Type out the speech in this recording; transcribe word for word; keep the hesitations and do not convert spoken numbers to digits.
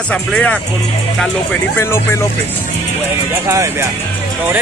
Asamblea con Carlos Felipe López López. Bueno, ya saben, vean.